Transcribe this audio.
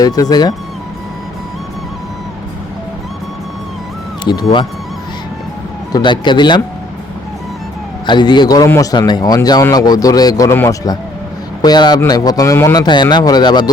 হইতেছে গা, কি ধোয়া। তো ডাক্কা দিলাম। আর এদিকে গরম মশলা নাই, অন যাওয়ান লাগবো দৌড়ে গরম মশলা কই আর লাভ নাই, প্রথমে মনে থাকে না, পরে আবার।